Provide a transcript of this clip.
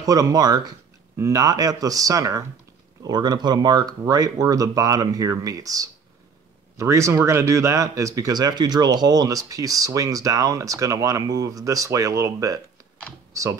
Put a mark, not at the center, we're going to put a mark right where the bottom here meets. The reason we're going to do that is because after you drill a hole and this piece swings down, it's going to want to move this way a little bit. So